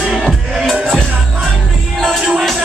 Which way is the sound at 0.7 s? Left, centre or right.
Centre.